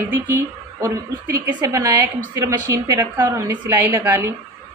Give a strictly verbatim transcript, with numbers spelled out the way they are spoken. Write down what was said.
जल्दी की और उस तरीके से बनाया कि सिर्फ मशीन पे रखा और हमने सिलाई लगा ली।